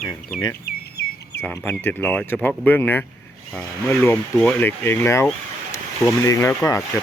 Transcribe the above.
ตรงเนี้ย3,700 เฉพาะกระเบื้องนะ เมื่อรวมตัวเหล็กเองแล้ว ตัวมันเองแล้วก็อาจจะ